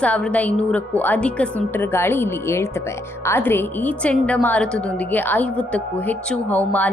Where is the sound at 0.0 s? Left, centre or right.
Centre.